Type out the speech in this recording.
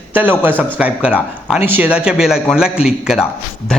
तर लवकर सबस्क्राईब करा आणि शेजारच्या बेल आयकॉनला क्लिक करा.